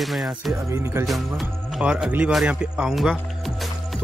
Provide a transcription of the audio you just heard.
मैं यहाँ से अभी निकल जाऊँगा और अगली बार यहाँ पे आऊँगा।